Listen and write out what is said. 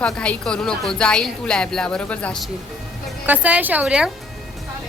घाई करू नको, जाईल तू लॅबला, बरोबर जाशील. कसं आहे शौर्य?